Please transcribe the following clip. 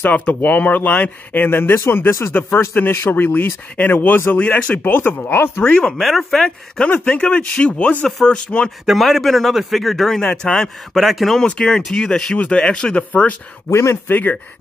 Off the Walmart line. And then this one, this is the first initial release, and it was Elite. Actually, both of them, all three of them. Matter of fact, come to think of it, she was the first one. There might have been another figure during that time, but I can almost guarantee you that she was actually the first women figure.